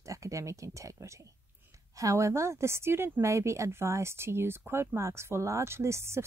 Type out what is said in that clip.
academic integrity. However, the student may be advised to use quote marks for large lists of